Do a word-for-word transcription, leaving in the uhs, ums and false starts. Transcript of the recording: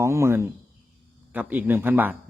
องหมื่น กับอีก หนึ่งพัน บาท